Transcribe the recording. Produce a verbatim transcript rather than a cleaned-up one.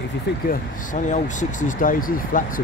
If you think of sunny old sixties days, these flats are